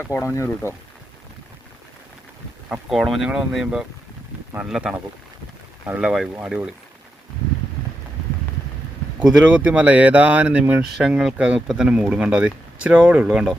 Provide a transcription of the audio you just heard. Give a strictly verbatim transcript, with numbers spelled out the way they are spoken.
കോടമഞ്ഞ് വരും കേട്ടോ. ആ കോടമഞ്ഞുങ്ങൾ വന്നു കഴിയുമ്പോൾ നല്ല തണുപ്പും നല്ല വൈബും അടിപൊളി. കുതിരകുത്തിമല ഏതാനും നിമിഷങ്ങൾക്കകം ഇപ്പം തന്നെ മൂടും കണ്ടോ. അത് ഇച്ചിരിയോടെ ഉള്ളൂ കണ്ടോ.